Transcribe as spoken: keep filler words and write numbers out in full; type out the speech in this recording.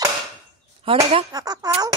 Harder.